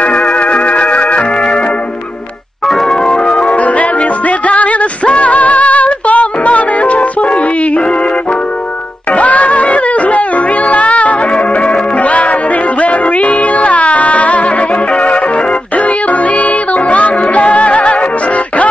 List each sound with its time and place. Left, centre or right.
0.0 s music: left
2.7 s organ: centre
3.3 s music: left
9.1 s music: left